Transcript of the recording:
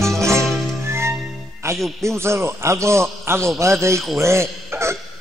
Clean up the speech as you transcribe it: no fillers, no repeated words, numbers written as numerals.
Ajupi un cerro alto asopa peteĩ kure.